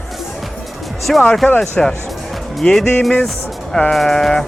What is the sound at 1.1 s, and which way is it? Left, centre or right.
Speech, centre.